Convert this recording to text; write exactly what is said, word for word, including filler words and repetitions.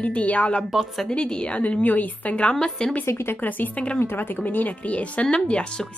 L'idea, la bozza dell'idea nel mio Instagram. Se non mi seguite ancora su Instagram mi trovate come Nina Creation, vi lascio qui.